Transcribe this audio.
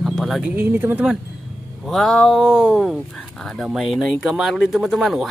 Apalagi ini teman-teman. Wow, ada mainan ikan marlin teman-teman.